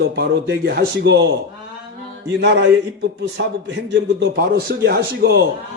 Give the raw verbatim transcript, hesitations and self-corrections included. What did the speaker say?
바로 되게 하시고 이 나라의 입법부, 사법부, 행정부도 바로 서게 하시고.